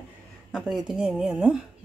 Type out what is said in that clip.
അപ്പോൾ ഇതിനെ ഇനി ഒന്ന്